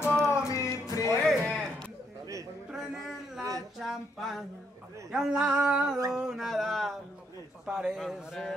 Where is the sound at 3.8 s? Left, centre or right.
Centre.